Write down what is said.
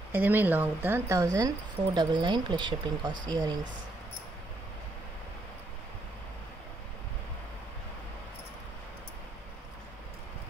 இதுவுமே லாங் தான். 1499 plus shipping cost earrings.